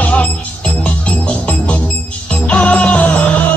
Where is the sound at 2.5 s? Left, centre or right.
Left.